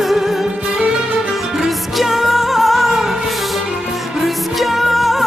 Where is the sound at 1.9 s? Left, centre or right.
Centre.